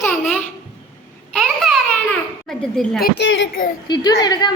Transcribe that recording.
തന്നെ എടുത്ത് തരണേ. പറ്റത്തില്ല. എടുക്ക്. ചിറ്റൂന് എടുക്കാൻ.